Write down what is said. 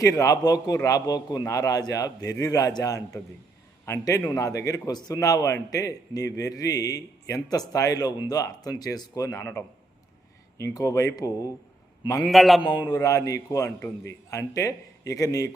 రాబోకు రాబోకు నా రాజా వెర్రి రాజా అంటుంది. అంటే నువ్వు నా దగ్గరికి వస్తున్నావు అంటే నీ వెర్రి ఎంత స్థాయిలో ఉందో అర్థం చేసుకొని అనడం. ఇంకోవైపు మంగళమౌనురా నీకు అంటుంది. అంటే ఇక నీకు.